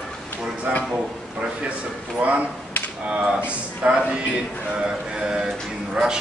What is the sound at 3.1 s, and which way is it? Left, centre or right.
Speech, centre.